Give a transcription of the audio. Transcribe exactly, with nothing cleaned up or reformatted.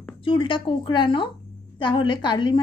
চুলটা কোঁকড়ানো, তাহলে কার্লি।